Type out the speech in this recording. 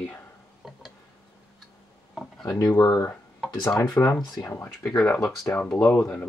A newer design for them. See how much bigger that looks down below than